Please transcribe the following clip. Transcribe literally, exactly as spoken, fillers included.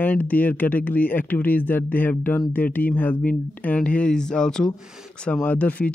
And their category activities that they have done, their team has been. And here is also some other features.